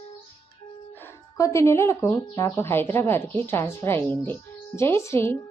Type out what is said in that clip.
కొద్ది నెలలకు నాకు హైదరాబాద్కి ట్రాన్స్ఫర్ అయ్యింది. జయశ్రీ.